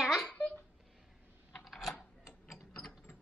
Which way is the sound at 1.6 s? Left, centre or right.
Centre.